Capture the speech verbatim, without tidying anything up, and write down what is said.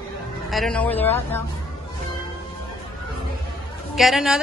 I don't know where they're at now. Get another.